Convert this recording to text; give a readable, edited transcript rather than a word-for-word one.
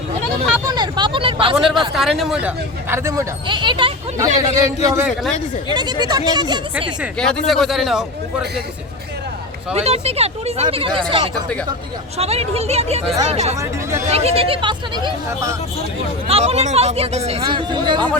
এটা তো পাপনের বাস। পাপনের বাস কারে নেমো এটা? কারে দেবো এটা? এটা এখন কালকে এটাতে এন্ট্রি হবে এখানে। এটা কি ভিতর থেকে দিয়ে দিছে? কে দিছে কই জানি না, উপরে দিয়ে দিছে সবাই। ভিতর থেকে, ট্যুরিজম থেকে দিছে। হ্যাঁ, ভিতর থেকে। সবাই ঢিল দিয়া দিয়া দিছে এটা। দেখি দেখি, পাঁচটা দেখি। পাপনের পাস দিয়ে দিছে। পাপন।